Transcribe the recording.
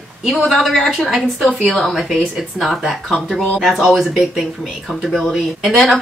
Even without the reaction, I can still feel it on my face. It's not that comfortable. That's always a big thing for me, comfortability. And then of